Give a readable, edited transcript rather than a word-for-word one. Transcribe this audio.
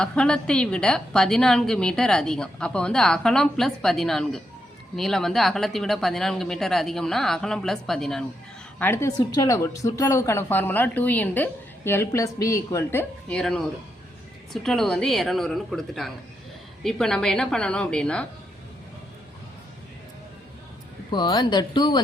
அகலத்தை விட 14 மீட்டர் அதிகம். அப்போ வந்து அகலம் ப்ளஸ் 14. நீளம் வந்து அகலத்தை விட 14 மீட்டர் அதிகம்னா அகலம் ப்ளஸ் 14. அடுத்து சுற்றளவு. சுற்றளவுக்கான formula 2 into L plus B equal to 200. சுற்றளவு வந்து 200ன்னு கொடுத்துட்டாங்க. இப்போ நம்ம என்ன பண்ணணும் அப்படின்னா, இப்போ இந்த டூ.